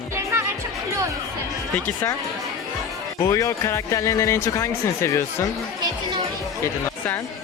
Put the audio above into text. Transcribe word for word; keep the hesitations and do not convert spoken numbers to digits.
Ben en çok Chloe'yu seviyorum. Peki sen? Bu York karakterlerinden en çok hangisini seviyorsun? Katie Norris. Kedin. Sen?